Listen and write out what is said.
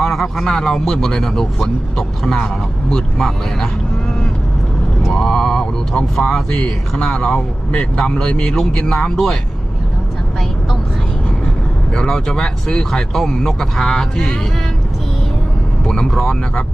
เอาละครับข้างหน้าเรามืดหมดเลยนะดูฝนตกข้างหน้าเรามืดมากเลยนะ ว้าวดูท้องฟ้าสิข้างหน้าเราเมฆดำเลยมีลุงกินน้ำด้วย เดี๋ยวเราจะไปต้มไข่กันนะคะ เดี๋ยวเราจะแวะซื้อไข่ต้มนกกระทาที่ โป่งน้ำร้อนนะครับ